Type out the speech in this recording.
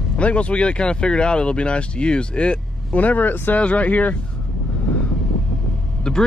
I think once we get it kind of figured out, it'll be nice to use. It, whenever it says right here, debris.